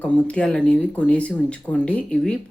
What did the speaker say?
ముత్యాలు అనేవి కొనేసి ఉంచుకోండి. ఇవి.